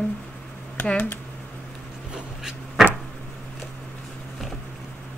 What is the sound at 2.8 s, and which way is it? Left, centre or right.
Vehicle, centre.